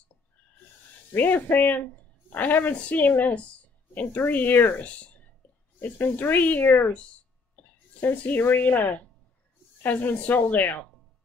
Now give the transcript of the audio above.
Being a fan, I haven't seen this in 3 years. It's been 3 years since the arena has been sold out.